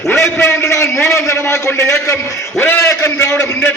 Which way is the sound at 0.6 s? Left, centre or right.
Left.